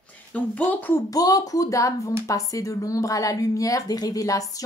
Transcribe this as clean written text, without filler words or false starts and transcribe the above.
Donc beaucoup, beaucoup d'âmes vont passer de l'ombre à la lumière, des révélations.